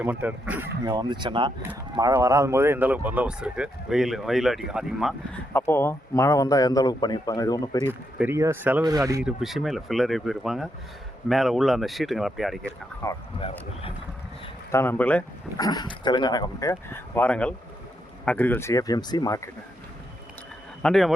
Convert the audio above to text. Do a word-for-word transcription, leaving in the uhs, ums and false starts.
Limited இங்கே வந்துச்சுன்னா மழை வராத போதே எந்த அளவுக்கு பந்தோபஸ்து இருக்குது. வெயில் வெயில் அடிக்கும் அதிகமாக. அப்போது மழை வந்தால் எந்த அளவுக்கு பண்ணியிருப்பாங்க. இது ஒன்றும் பெரிய பெரிய செலவு அடிக்கிற விஷயமே இல்லை. பில்லர் எப்படி இருப்பாங்க, மேலே உள்ள அந்த ஷீட்டுங்களை அப்படியே அடிக்கிருக்காங்க. அவ்வளோ, வேறு ஒன்றும் இல்லை. தான் நண்பர்களே, Telangana company Warangal agriculture APMC market. நன்றி.